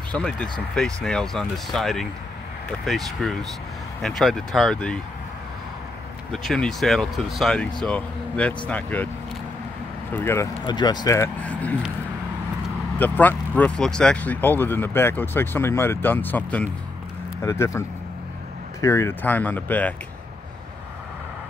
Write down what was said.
Somebody did some face nails on this siding, or face screws, and tried to tar the chimney saddle to the siding, so that's not good. So we got to address that. The front roof looks actually older than the back. Looks like somebody might have done something at a different period of time on the back.